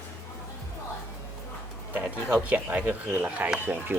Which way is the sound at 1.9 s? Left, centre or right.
Right.